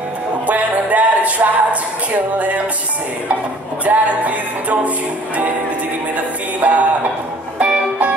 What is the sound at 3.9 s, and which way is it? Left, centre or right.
Music, right.